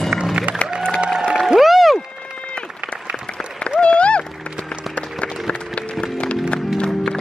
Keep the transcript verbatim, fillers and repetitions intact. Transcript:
Woo!